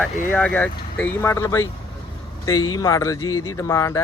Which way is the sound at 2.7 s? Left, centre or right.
Centre.